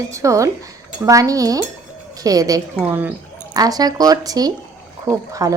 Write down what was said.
ঝোল বানিয়ে খেয়ে দেখুন, আশা করছি খুব ভালো।